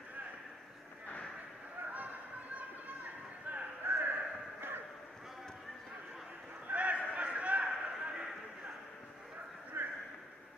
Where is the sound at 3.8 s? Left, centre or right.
Right.